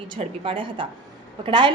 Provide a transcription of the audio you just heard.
ઝડપી પાડ્યા હતા. પકડાયેલા.